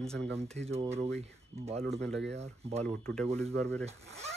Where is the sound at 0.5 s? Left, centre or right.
Right.